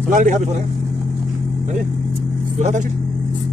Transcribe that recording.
You already have before, huh? You have time sheet?